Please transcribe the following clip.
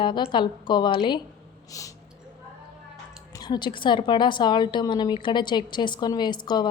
కలుపుకోవాలి. రుచికి సరిపడా సాల్ట్ మనం ఇక్కడే చెక్ చేసుకొని వేసుకోవాలి.